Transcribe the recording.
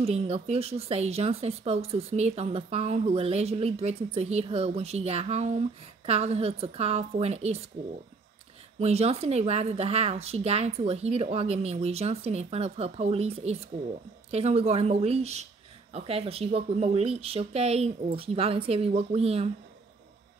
Officials say Johnson spoke to Smith on the phone, who allegedly threatened to hit her when she got home, causing her to call for an escort. When Johnson arrived at the house, she got into a heated argument with Johnson in front of her police escort. Okay, so regarding Moleach. Okay, so she worked with Moleach, okay, or she voluntarily worked with him.